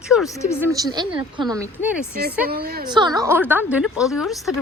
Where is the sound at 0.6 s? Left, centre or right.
Centre.